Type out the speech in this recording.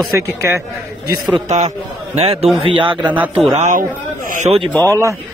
Você que quer desfrutar, né, de um Viagra natural, show de bola.